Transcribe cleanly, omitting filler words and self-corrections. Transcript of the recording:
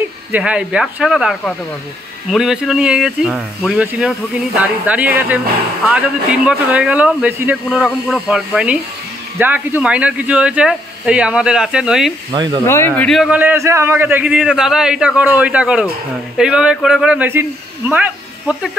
যে হ্যাঁ, এই ব্যবসাটা দাঁড় করাতে পারবো। মুড়ি মেশিনও নিয়ে গেছি, মুড়ি মেশিনেও ঠকিনি, দাঁড়িয়ে গেছে। আজ অব্দি 3 বছর হয়ে গেল, মেশিনে কোনো রকম কোনো ফল্ট পাইনি। যা কিছু মাইনার কিছু হয়েছে, এই আমাদের আছে নঈম, নঈম ভিডিও কলে এসে আমাকে দেখিয়ে দিয়েছে, দাদা এইটা করো ওইটা করো। এইভাবে করে করে মেশিন প্রত্যেকটা।